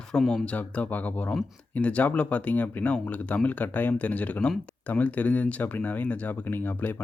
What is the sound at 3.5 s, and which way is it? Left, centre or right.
Speech, left.